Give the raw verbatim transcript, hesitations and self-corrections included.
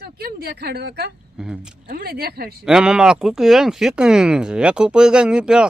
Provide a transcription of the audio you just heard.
તો કેમ દેખાડવા કા? હમણાં દેખાડશું. એમ અમારા કુકી છે ને શીખણી છે, એક ઉપર ગઈ ને પેલા.